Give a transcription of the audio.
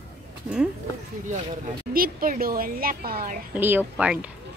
દીપડો, leopard. Leopard.